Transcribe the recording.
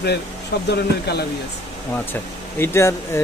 সব ধরনের কালারই আছে। ও আচ্ছা, এইটার।